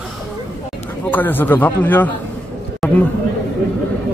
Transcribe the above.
Wo kann ich sogar Wappen hier?